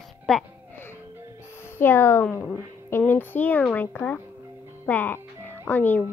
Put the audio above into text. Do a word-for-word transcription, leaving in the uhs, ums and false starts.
But so I'm gonna see you on Minecraft, but only.